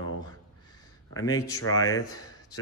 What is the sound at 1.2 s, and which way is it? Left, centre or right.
Speech, left.